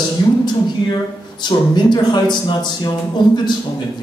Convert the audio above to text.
Judentum hier zur Minderheitsnation umgezwungen.